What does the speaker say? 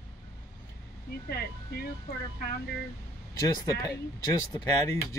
You said 2 quarter pounders. Just the patties?